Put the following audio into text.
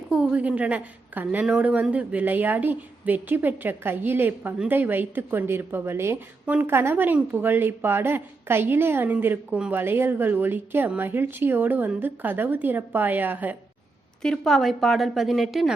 கூவுகின்றன. கண்ணனோடு வந்து விளையாடி வெற்றி பெற்ற கையிலே பந்தை வைத்து கொண்டிருப்பவளே, உன் கணவரின் புகழை பாட கையிலே அணிந்திருக்கும் வளையல்கள் ஒலிக்க மகிழ்ச்சியோடு வந்து கதவு திறப்பாயாக. திருப்பாவை பாடல் 18.